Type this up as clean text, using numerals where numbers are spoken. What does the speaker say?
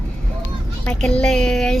ไปกันเลย